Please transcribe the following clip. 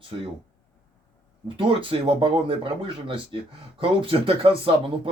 В Турции в оборонной промышленности коррупция така сама. Ну,